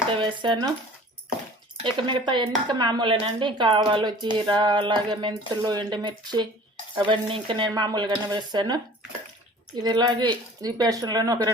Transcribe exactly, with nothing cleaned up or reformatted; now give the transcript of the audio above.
వేసాను. ఇక మిగతా అన్ని ఇంకా మామూలేనండి. ఇంకా ఆవాలు, జీరా, అలాగే మెంతులు, ఎండుమిర్చి అవన్నీ ఇంకా నేను మామూలుగానే వేసాను. ఇది ఇలాగే ఈ బేషన్లోనే ఒక.